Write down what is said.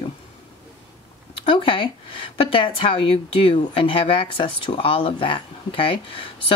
Okay, but that's how you do and have access to all of that, okay? So.